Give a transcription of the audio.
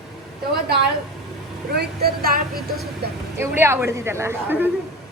तेव्हा डाळ, रोहित तर डाळ पितो सुद्धा. एवढी आवडते त्याला.